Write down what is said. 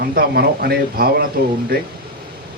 అంతా మనం అనే భావనతో ఉంటే.